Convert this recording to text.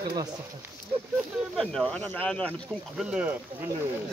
الله الصحة. أنا معنا عملتكم قبل.